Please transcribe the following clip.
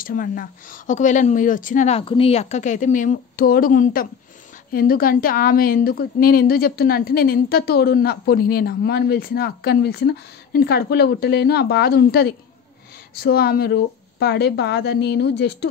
అన్న. ఒకవేళ మీరు వచ్చినా రాకున్నా ఈ అక్కకైతే మేము తోడుగా ఉంటాం. ఎందుకంటే ఆమె ఎందుకు నేను ఎందుకు చెప్తున్నా అంటే నేను ఎంత తోడున్నా, పోనీ నేను అమ్మ అని పిలిచినా అక్క అని పిలిచినా నేను కడుపులో పుట్టలేను, ఆ బాధ ఉంటుంది. సో ఆమె పడే బాధ నేను జస్ట్.